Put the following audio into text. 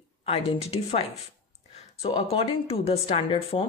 Identity 5. So according to the standard form,